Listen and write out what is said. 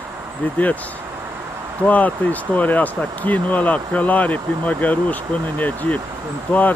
Vedeți, toată istoria asta, chinul ăla călare pe măgăruș până în Egipt, întoarce.